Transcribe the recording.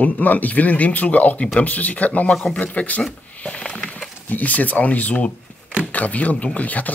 Unten an. Ich will in dem Zuge auch die Bremsflüssigkeit nochmal komplett wechseln. Die ist jetzt auch nicht so gravierend dunkel. Ich hatte